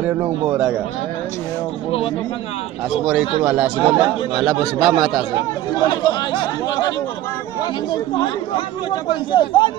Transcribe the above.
No bora ga. A si borey kulu wala a si golle, wala bo si ba mata se.